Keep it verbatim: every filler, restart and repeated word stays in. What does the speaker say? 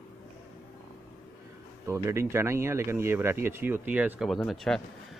तो made in China ही है, लेकिन ये वैरायटी अच्छी होती है, इसका वज़न अच्छा है।